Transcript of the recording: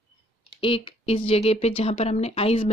एक इस जगह पे जहाँ पर हमने आईज।